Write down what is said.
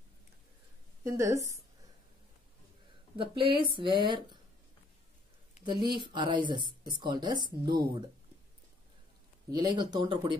In this, the place where the leaf arises is called as node. இலைகள் தோன்றக்கூடிய.